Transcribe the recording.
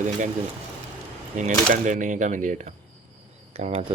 കാണിച്ചത്. നിങ്ങളിത് കണ്ടിട്ടുണ്ടെങ്കിൽ കമൻറ്റ് ചെയ്യട്ടോ. കാണാത്ത.